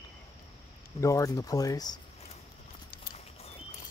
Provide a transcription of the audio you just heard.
Guarding the place.